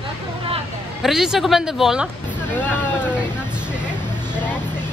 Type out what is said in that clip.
W razie czego będę wolna. Poczekaj, na trzy.